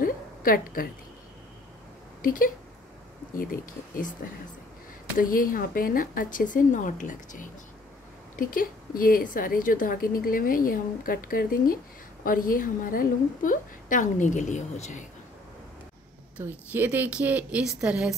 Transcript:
Cut कर देंगे, ठीक है। ये देखिए इस तरह से, तो ये यहाँ पे है ना अच्छे से नॉट लग जाएगी, ठीक है। ये सारे जो धागे निकले हुए हैं ये हम कट कर देंगे और ये हमारा लूप टांगने के लिए हो जाएगा। तो ये देखिए इस तरह।